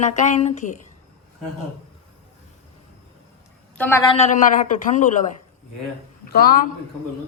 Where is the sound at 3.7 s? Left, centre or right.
Centre.